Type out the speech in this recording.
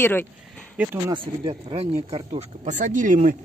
Это у нас, ребят, ранняя картошка. Посадили мы.